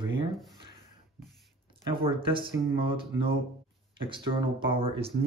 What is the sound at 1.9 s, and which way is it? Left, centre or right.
Speech, centre.